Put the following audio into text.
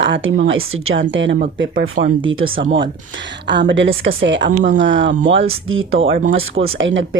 Ating mga estudyante na magpe-perform dito sa mall. Madalas kasi ang mga malls dito or mga schools ay nagpe